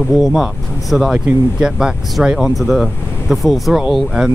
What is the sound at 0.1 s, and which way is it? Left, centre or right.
Speech, centre.